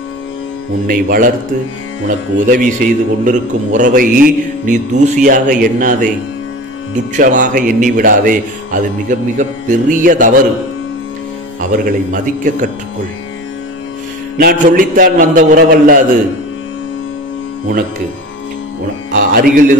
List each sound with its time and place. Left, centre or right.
0.8 s a man's voice: right
7.2 s a man's voice: right
11.7 s a man's voice: right
14.4 s a man's voice: right
19.1 s a man's voice: right